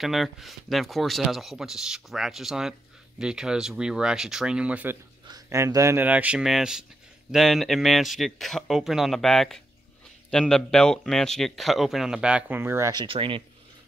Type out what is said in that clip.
In there. Then of course it has a whole bunch of scratches on it because we were actually training with it. And then it actually managed, to get cut open on the back. Then the belt managed to get cut open on the back when we were actually training.